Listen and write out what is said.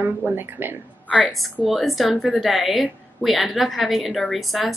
When they come in. All right, school is done for the day. We ended up having indoor recess.